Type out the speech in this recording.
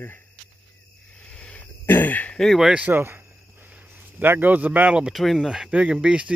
Anyway, so that goes the battle between the Big and Beasty